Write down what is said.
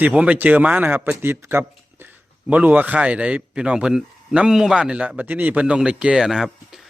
ที่ผมไปเจอมานะครับ ไปติดกับ บ่รู้ว่าค่ายใดพี่น้องเพิ่นน้ำหมู่บ้านนี่แหละบัดที่นี่เพิ่นต้องได้แก้นะครับ